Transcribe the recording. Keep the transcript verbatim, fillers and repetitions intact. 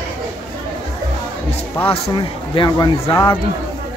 O espaço, né? Bem organizado.